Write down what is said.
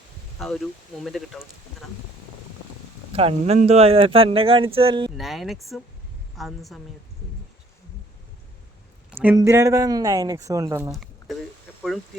ആ ഒരു മൊമെന്റ് കിട്ടണം. എന്താ? കണ്ണെന്തോ തന്നെ കാണിച്ചതല്ലേ. 9Xും ആവുന്ന സമയത്ത്. എന്തിനാണ് താൻ 9X കൊണ്ടുവന്നത്? അത് എപ്പോഴും.